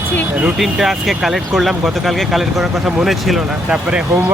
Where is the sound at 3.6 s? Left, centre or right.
Centre.